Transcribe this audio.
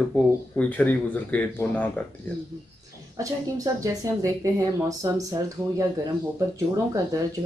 को कोई छड़ी गुजर के वो ना करती है। अच्छा हकीम साहब, जैसे हम देखते हैं मौसम सर्द हो या गर्म हो, पर जोड़ों का दर्द जो।